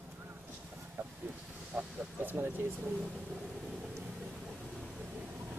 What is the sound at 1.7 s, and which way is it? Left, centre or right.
Speech, centre.